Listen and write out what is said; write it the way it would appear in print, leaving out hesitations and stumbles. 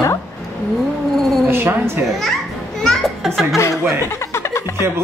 No? Ooh. That shines hair. It's like, no way. You can't believe.